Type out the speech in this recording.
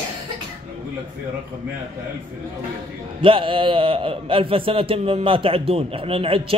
أنا بقول لك في رقم 100,000 أو يزيد. لا، 1000 سنة مما تعدون، إحنا نعد.